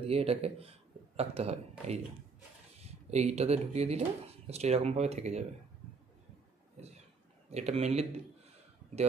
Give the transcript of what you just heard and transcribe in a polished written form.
দিয়ে এটাকে রাখতে হয়। এই এইটাতে ঢুকিয়ে দিলে জাস্ট এরকমভাবে থেকে যাবে। এটা মেনলি দেওয়া।